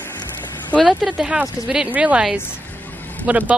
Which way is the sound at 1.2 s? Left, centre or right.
Centre.